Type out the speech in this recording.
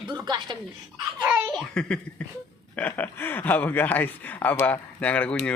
ദുർഗാഷ്ടമി. അപ്പൊ ഗായ്സ്, അപ്പൊ ഞങ്ങളുടെ കുഞ്ഞു.